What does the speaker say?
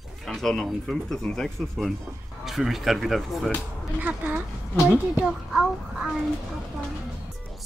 Kannst auch noch ein fünftes und sechstes holen. Ich fühle mich gerade wieder wie 12. Papa, hol dir doch auch ein, Papa.